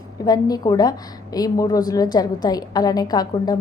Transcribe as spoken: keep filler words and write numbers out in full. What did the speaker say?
ఇవన్నీ కూడా ఈ మూడు రోజుల్లో జరుగుతాయి. అలానే కాకుండా.